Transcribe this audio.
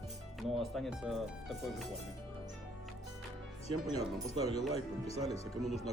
Но останется в такой же форме. Всем понятно. Поставили лайк, подписались. А кому нужна